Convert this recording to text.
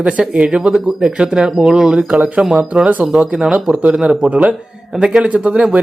ഏകദേശം 70 ലക്ഷത്തിന് മുകളിലുള്ളൊരു കളക്ഷൻ മാത്രമാണ് സ്വന്തമാക്കിയെന്നാണ് പുറത്തുവരുന്ന റിപ്പോർട്ടുകൾ. എന്തൊക്കെയാണ് ചിത്രത്തിന്?